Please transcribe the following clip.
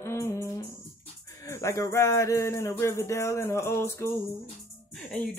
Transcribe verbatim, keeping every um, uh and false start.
Mm. Like a rider in a Riverdale in the old school. And you.